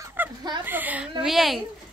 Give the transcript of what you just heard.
Bien.